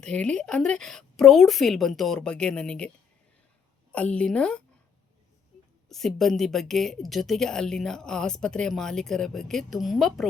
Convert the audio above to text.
ಹೇಳಿ, ಅಂದರೆ proud feel ಬಂತು ಅವ್ರ ಬಗ್ಗೆ ನನಗೆ. ಅಲ್ಲಿನ ಸಿಬ್ಬಂದಿ ಬಗ್ಗೆ, ಜೊತೆಗೆ ಅಲ್ಲಿನ ಆಸ್ಪತ್ರೆಯ ಮಾಲೀಕರ ಬಗ್ಗೆ ತುಂಬ.